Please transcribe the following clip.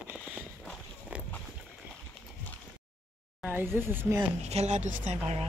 Guys, this is me and Michaela this time around.